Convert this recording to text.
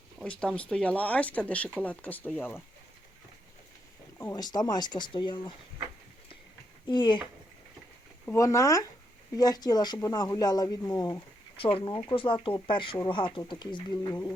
Ось там стояла Аська, де шоколадка стояла. Ось там Аська стояла. І вона, я хотіла, щоб вона гуляла від мого чорного козла, того першого рогатого, такий з білою головою.